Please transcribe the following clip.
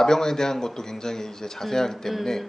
나병에 대한 것도 굉장히 이제 자세하기 때문에.